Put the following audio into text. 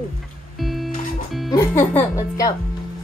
Let's go.